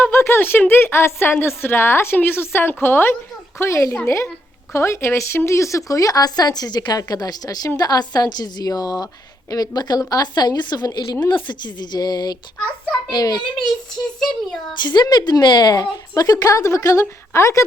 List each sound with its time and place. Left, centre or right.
0.0 s a sound: left
0.7 s a woman's voice: left
3.6 s a woman's voice: left
11.4 s a woman's voice: left
12.9 s a child's voice: left
14.2 s speech: centre
14.8 s a woman's voice: left